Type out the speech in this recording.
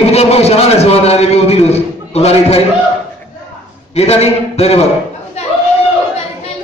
ভিতরে পয়সা না নেছে, মানে আমি দিলু, তোমার এই থাই। গিরিগিথানি, ধন্যবাদ।